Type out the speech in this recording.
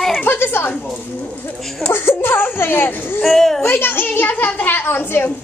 Put this on. Now say it. Wait, no, and you have to have the hat on too.